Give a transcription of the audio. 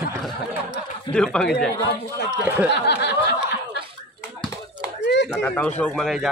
Di' pang ija. Naka-Tausug, manga ija.